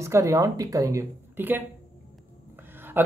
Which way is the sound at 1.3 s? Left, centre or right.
Right.